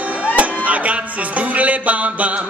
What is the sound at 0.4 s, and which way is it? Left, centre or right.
Music, right.